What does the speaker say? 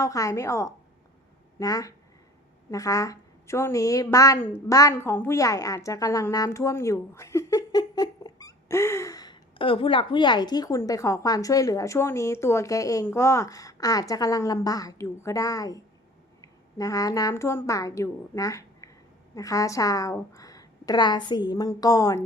คายไม่ออก นะคะ ช่วงนี้บ้านของผู้ใหญ่อาจจะกำลังน้ำท่วมอยู่ ผู้หลักผู้ใหญ่ที่คุณไปขอความช่วยเหลือช่วงนี้ตัวแกเองก็อาจจะกำลังลำบากอยู่ก็ได้ นะคะ น้ำท่วมปากอยู่นะ คะ ชาว ราศีมังกร